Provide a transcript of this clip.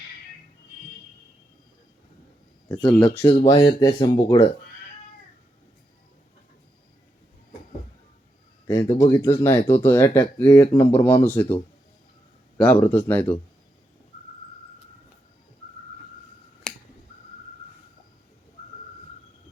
त्याचं लक्षच बाहेर त्या शंभूकडं. त्याने तर बघितलंच नाही. तो तो अटॅक एक नंबर माणूस आहे, तो घाबरतच नाही तो.